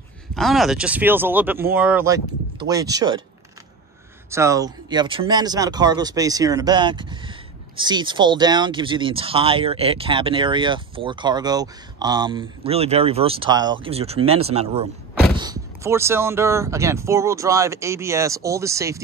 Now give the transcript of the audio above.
I don't know, that just feels a little bit more like the way it should. So you have a tremendous amount of cargo space here in the back. Seats fold down, gives you the entire cabin area for cargo. Really very versatile, gives you a tremendous amount of room. Four-cylinder, again, four-wheel drive, ABS, all the safety.